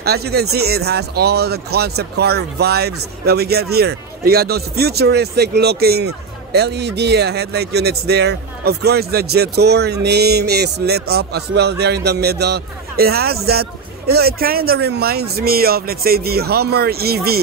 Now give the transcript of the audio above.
As you can see, it has all the concept car vibes that we get here. You got those futuristic looking LED headlight units there. Of course, the Jetour name is lit up as well there in the middle. It has that, you know, it kind of reminds me of, let's say, the Hummer EV.